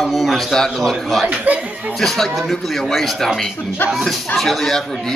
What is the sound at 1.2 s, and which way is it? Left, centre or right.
Speech, right.